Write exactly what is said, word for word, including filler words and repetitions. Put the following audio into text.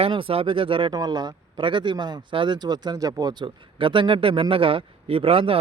ప్రయాణం సాఫీగా జరగటం వల్ల ప్రగతి మనం సాధించవచ్చని చెప్పవచ్చు. గతం కంటే మిన్నగా ఈ ప్రాంతం.